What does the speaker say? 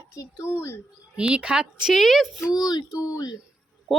তুল। কি খাচ্ছিস? তুল তুল।